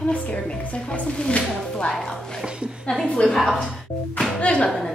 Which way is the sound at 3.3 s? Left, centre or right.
Centre.